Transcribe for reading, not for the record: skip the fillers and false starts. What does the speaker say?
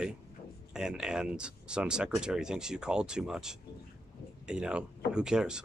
And some secretary thinks you called too much, you know, who cares?